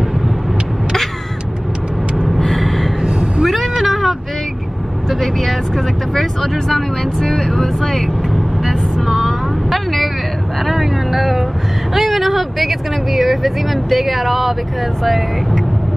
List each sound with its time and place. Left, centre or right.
2.2 s gasp: centre
3.0 s cat: right
3.8 s a sound: centre
5.2 s vehicle: centre